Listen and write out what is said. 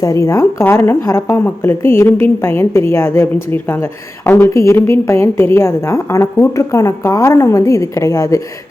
சரிதான். காரணம் ஹரப்பா மக்களுக்கு இரும்பின் பயன் தெரியாது அப்படின்னு சொல்லியிருக்காங்க. அவங்களுக்கு இரும்பின் பயன் தெரியாது தான். ஆனால் கூற்றுக்கான காரணம் வந்து இது கிடையாது.